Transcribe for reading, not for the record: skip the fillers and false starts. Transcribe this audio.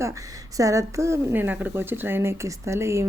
శరత్ నేను అక్కడికి వచ్చి ట్రైన్ ఎక్కిస్తాను.